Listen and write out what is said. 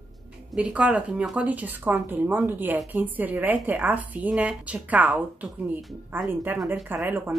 Vi ricordo che il mio codice sconto, il mondo di E, che inserirete a fine checkout, quindi all'interno del carrello quando